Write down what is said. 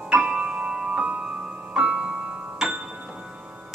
(no speech)